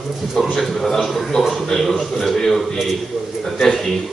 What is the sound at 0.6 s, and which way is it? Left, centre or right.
Speech, centre.